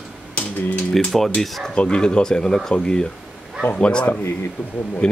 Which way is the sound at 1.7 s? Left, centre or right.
Centre.